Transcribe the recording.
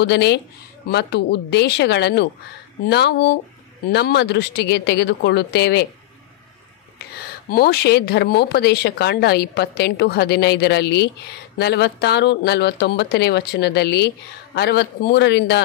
ಬೋಧನೆ ಮತ್ತು ಉದ್ದೇಶಗಳನ್ನು ನಾವು ನಮ್ಮ ದೃಷ್ಟಿಗೆ ತೆಗೆದುಕೊಳ್ಳುತ್ತೇವೆ. ಮೋಶೆ ಧರ್ಮೋಪದೇಶ ಕಾಂಡ 28:15ರಲ್ಲಿ, 46, 49ನೇ ವಚನದಲ್ಲಿ, 63ರಿಂದ.